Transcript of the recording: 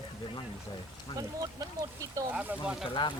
เดี๋ยวมั่งใส่ มันมุด มันมุดขี้ตม มั่งสลาม